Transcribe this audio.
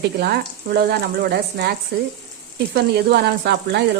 இவ்வளோதான் நம்மளோட snacks. Tiffin எதுவானாலும் சாப்பிட்லாம். இதில்.